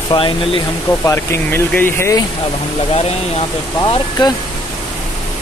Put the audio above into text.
Finally हमको parking मिल गई है। अब हम लगा रहे हैं यहाँ पे पार्क।